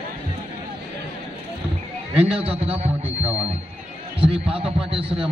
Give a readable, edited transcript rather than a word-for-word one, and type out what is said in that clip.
రెండవ జతగా పోటీకి రావాలి. శ్రీ పాతపాటేశ్వరి.